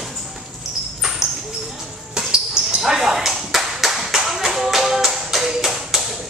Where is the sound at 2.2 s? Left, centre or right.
Right.